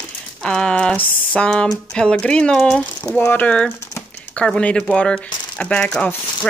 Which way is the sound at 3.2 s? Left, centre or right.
Left.